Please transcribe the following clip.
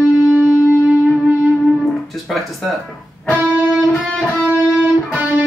Just practice that.